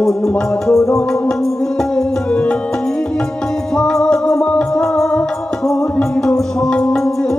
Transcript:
উন্মাদরঙ্গে পীরিতি ফাগ মাখা হরির সঙ্গে।